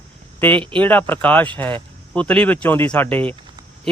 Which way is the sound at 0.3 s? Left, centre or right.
Centre.